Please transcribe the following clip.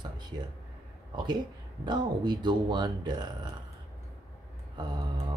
Up here. Okay, now we don't want the